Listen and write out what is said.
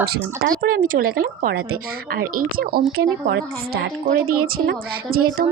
করছিলাম। তারপরে আমি চলে গেলাম পড়াতে। আর এই যে ওমকে আমি পড়াতে স্টার্ট করে দিয়েছিলাম, যেহেতু।